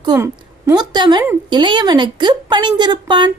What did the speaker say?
மூத்தவன் இளையவனுக்கு பணிந்திருப்பான்.